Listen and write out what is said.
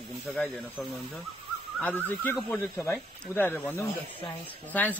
घुम्छ guys, हेर्न सक्नुहुन्छ। आज चाहिँ के को प्रोजेक्ट छ भाइ? उता हेरेर भन्नु नि त। साइन्स।